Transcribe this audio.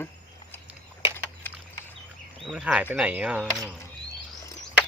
มันหายไปไหนอ่ะ